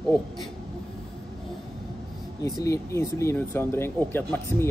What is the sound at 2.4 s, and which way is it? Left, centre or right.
Speech, centre.